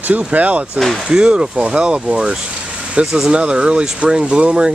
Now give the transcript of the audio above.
Two pallets of these beautiful hellebores. This is another early spring bloomer.